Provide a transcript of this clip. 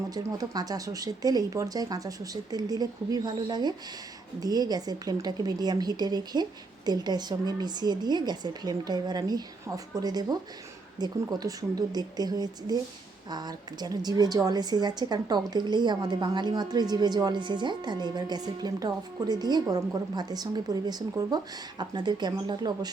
চামচের মতো কাঁচা সর্ষের তেল। এই পর্যায়ে কাঁচা সর্ষের তেল দিলে খুবই ভালো লাগে। দিয়ে গ্যাসের ফ্লেমটাকে মিডিয়াম হিটে রেখে তেলটা এর সঙ্গে মিশিয়ে দিয়ে গ্যাসের ফ্লেমটা এবার আমি অফ করে দেব। দেখুন কত সুন্দর দেখতে হয়েছে, আর যেন জিভে জল এসে যাচ্ছে, কারণ টক দেখলেই আমাদের বাঙালি মাত্রই জিভে জল এসে যায়। তাহলে এবার গ্যাসের ফ্লেমটা অফ করে দিয়ে গরম গরম ভাতের সঙ্গে পরিবেশন করব। আপনাদের কেমন লাগলো অবশ্যই।